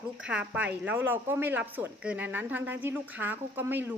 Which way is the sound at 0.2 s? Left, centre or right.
Centre.